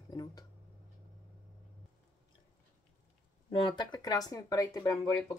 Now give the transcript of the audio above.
Minut. No a takhle krásně vypadají ty brambory po